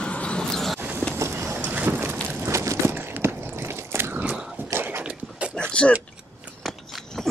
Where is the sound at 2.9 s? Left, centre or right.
Right.